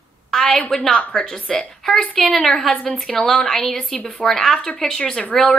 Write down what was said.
I would not purchase it. Her skin and her husband's skin alone, I need to see before and after pictures of real.